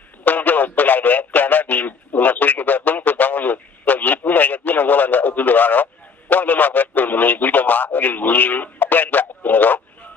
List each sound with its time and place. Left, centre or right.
0.2 s radio: left